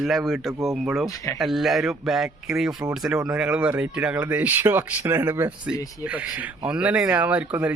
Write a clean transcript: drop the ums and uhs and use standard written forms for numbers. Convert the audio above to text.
എല്ലാ വീട്ടിൽ പോകുമ്പോഴും എല്ലാവരും ബേക്കറി ഫ്രൂട്ട്സിലും കൊണ്ടുപോയി. ഞങ്ങൾ വെറൈറ്റി, ഞങ്ങളെ ദേശീയ ഭക്ഷണമാണ് പെപ്സി. ദേശീയ പക്ഷി. ഒന്നല്ലേ ഞാൻ മരിക്കൊന്നില്ല.